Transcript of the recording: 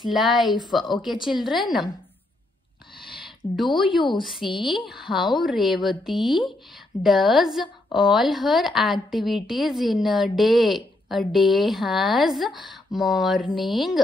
Life. Okay, children. Do you see how Revati does all her activities in a day? A day has morning.